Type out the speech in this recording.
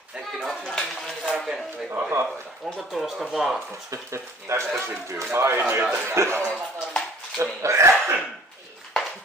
Hetkinen, onko se niitä rakennettavia palikoita? Onko tuollaista valkoista? Tästä syntyy paineita. Niin.